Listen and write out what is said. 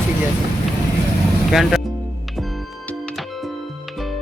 ગયા છે. પેન્ટ.